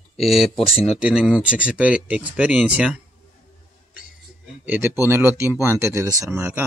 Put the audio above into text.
Por si no tienen mucha experiencia, es de ponerlo a tiempo antes de desarmar acá.